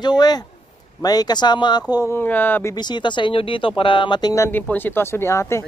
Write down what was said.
Joey, may kasama akong bibisita sa inyo dito para matingnan din po ang sitwasyon ni ate.